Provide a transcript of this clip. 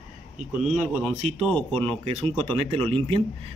Y con un algodoncito o con lo que es un cotonete lo limpian.